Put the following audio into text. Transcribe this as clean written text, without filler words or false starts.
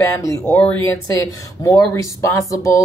Family oriented, more responsible.